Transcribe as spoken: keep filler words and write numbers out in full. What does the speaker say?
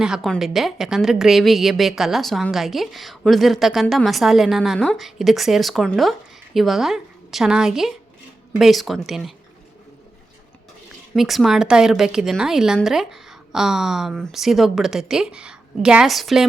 ಹಾಕ್ಕೊಂಡಿದ್ದೆ, ಯಾಕಂದರೆ ಗ್ರೇವಿಗೆ ಬೇಕಲ್ಲ. ಸೊ ಹಾಗಾಗಿ ಉಳಿದಿರ್ತಕ್ಕಂಥ ಮಸಾಲೆನ ನಾನು ಇದಕ್ಕೆ ಸೇರಿಸ್ಕೊಂಡು ಇವಾಗ ಚೆನ್ನಾಗಿ ಬೇಯಿಸ್ಕೊತೀನಿ. ಮಿಕ್ಸ್ ಮಾಡ್ತಾ ಇರ್ಬೇಕು ಇದನ್ನು, ಇಲ್ಲಾಂದರೆ ಸೀದೋಗ್ಬಿಡ್ತೈತಿ. Gas flame.